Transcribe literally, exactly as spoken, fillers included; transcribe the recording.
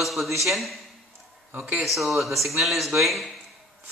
Position. Okay, so the signal is going.